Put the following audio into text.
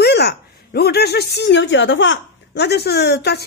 贵了。如果这是犀牛角的话，那就是赚钱。